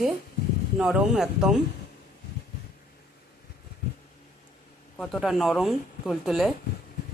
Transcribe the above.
নরম একদম, কতটা নরম তুলতুলে।